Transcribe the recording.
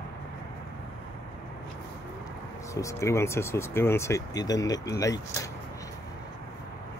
Suscríbanse, suscríbanse y denle like.